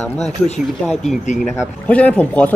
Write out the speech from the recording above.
ามารถช่วยชีวิตได้จริง ๆ นะครับ เพราะฉะนั้นผมขอส